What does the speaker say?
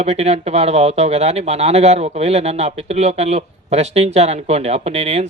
పెట్టినట్టు వాడు అవుతావు కదా అని మా నాన్నగారు ఒకవేళ నన్ను ఆ పితృలోకంలో ప్రశ్నించారనుకోండి, అప్పుడు నేనేం